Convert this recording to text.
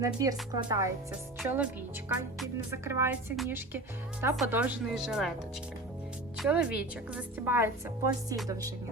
Набір складається з чоловічка, який не закривається ніжки, та подовженої жилеточки. Чоловічок застібається по всій довжині.